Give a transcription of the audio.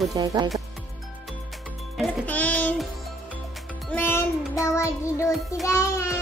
हो जाएगा। मैं बाबा जी रोटी।